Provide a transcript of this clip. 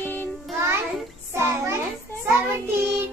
1 7 17.